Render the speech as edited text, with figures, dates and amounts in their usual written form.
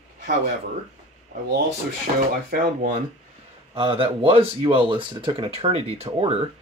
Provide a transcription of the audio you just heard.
However, I will also show I found one that was UL listed. It took an eternity to order.